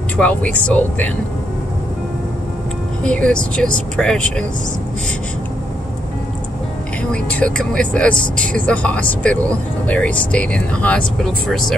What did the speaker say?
12 weeks old then. He was just precious. And we took him with us to the hospital. Larry stayed in the hospital for